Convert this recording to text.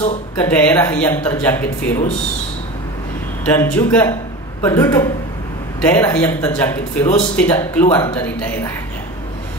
Ke daerah yang terjangkit virus dan juga penduduk daerah yang terjangkit virus tidak keluar dari daerahnya.